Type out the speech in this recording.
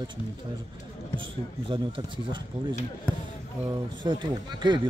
Veću minutažu, pošto su u zadnjoj utakmici izašli povrijeđeni. Sve je to ok bilo.